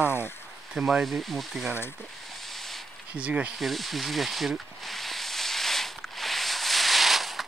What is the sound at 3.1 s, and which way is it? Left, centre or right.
Speech, right.